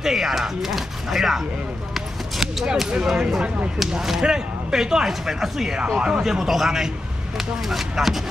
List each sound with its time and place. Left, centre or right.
0.0 s speech: centre
2.0 s clip-clop: centre
2.9 s speech: centre
6.3 s speech: centre